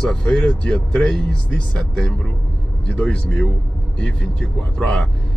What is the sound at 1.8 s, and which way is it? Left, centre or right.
Speech, centre.